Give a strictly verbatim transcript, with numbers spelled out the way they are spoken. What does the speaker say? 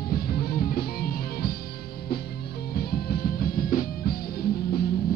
(no speech)